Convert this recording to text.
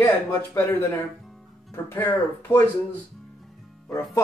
Again, much better than a preparer of poisons or a